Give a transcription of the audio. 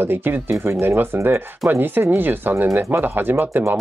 ができるっていう風になりますんで、まあ、2023年ね、まだ始まって間も